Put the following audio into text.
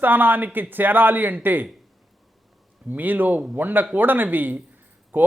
స్థానానికి చేరాలి అంటే మీలో ఉండకూడనివి.